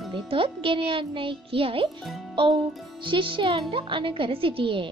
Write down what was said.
වෙතොත් ගෙන යන්නැයි කියයි ඔහු ශිෂ්‍යයන්ට අණ කර සිටියේ.